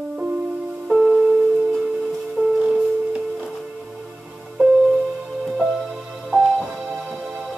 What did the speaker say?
(no speech)